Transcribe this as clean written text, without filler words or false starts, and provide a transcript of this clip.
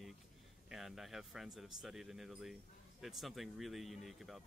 And I have friends that have studied in Italy. It's something really unique about.